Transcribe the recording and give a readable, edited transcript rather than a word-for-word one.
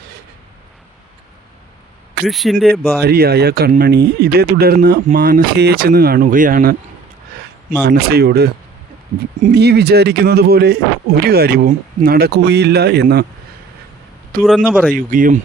കൃഷിന്റെ ഭാര്യയായ കൺമണി ഇതേ തുടർന്ന് മാനസയെ ചെന്ന് കാണുകയാണ്. മാനസയോട് നീ വിചാരിക്കുന്നത് പോലെ ഒരു കാര്യവും നടക്കുകയില്ല എന്ന് തുറന്നു പറയുകയും.